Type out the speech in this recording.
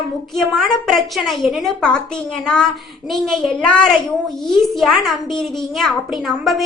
முக்கியமான பிரச்சனை என்னன்னு பார்த்தீங்கன்னா, நீங்க எல்லாரையும் ஈஸியா நம்பிடுவீங்க. அப்படி நம்பவே